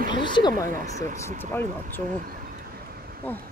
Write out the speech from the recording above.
5시간 만에 나왔어요. 진짜 빨리 나왔죠.